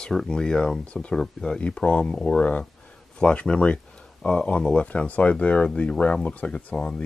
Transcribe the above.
Certainly some sort of EEPROM or flash memory on the left-hand side there. The RAM looks like it's on the